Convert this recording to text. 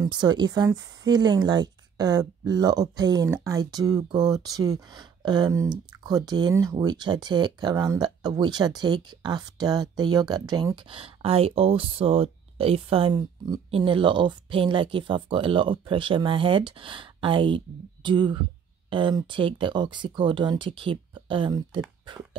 So if I'm feeling like a lot of pain, I do go to codeine, which I take after the yogurt drink. I also, if I'm in a lot of pain, like if I've got a lot of pressure in my head, I do take the oxycodone to keep the